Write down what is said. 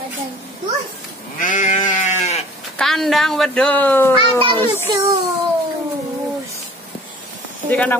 Kandang wedhus. Di kandang.